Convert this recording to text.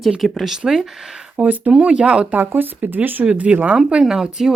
Тільки прийшли. Ось тому я отак ось підвішую дві лампи на оці.